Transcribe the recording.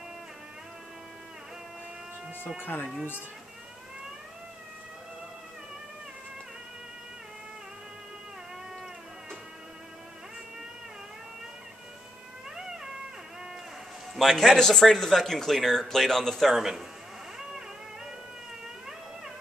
Some kind of used. My Cat is Afraid of the Vacuum Cleaner, played on the theremin.